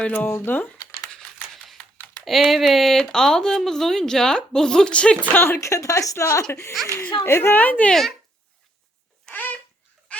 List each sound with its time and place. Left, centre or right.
0.0 s speech: left
0.3 s speech: left
2.2 s speech: centre
5.3 s speech: left
5.5 s speech: left
7.0 s a child's voice: left
7.5 s speech: left
9.3 s babbling: left